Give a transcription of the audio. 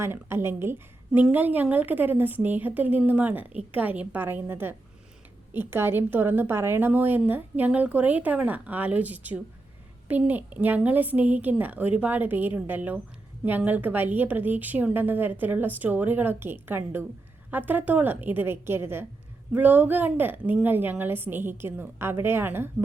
അല്ലെങ്കിൽ നിങ്ങൾ ഞങ്ങൾക്ക് തരുന്ന സ്നേഹത്തിൽ നിന്നുമാണ് ഇക്കാര്യം പറയുന്നത്. ഇക്കാര്യം തുറന്നു പറയണമോ എന്ന് ഞങ്ങൾ കുറേ തവണ ആലോചിച്ചു. പിന്നെ ഞങ്ങളെ സ്നേഹിക്കുന്ന ഒരുപാട് പേരുണ്ടല്ലോ. ഞങ്ങൾക്ക് വലിയ പ്രതീക്ഷയുണ്ടെന്ന തരത്തിലുള്ള സ്റ്റോറികളൊക്കെ കണ്ടു. അത്രത്തോളം ഇത് വെക്കരുത്. വ്ലോഗ് കണ്ട് നിങ്ങൾ ഞങ്ങളെ സ്നേഹിക്കുന്നു, അവിടെയാണ്.